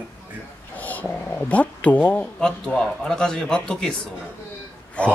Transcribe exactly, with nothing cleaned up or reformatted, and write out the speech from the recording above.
はあ、バットはバットはあらかじめバットケースを。